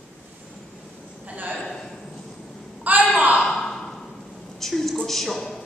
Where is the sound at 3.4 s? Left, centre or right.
Centre.